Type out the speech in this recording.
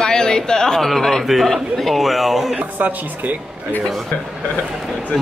Violated on the birthday. Oh well. Laksa cheesecake. Aiyo.